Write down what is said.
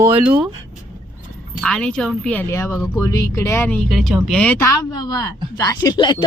गोलू आणि चंपी आली. हा बघा, गोलू इकडे आणि इकडे चंपी आहे. थांब बाबा, जाशील नाही.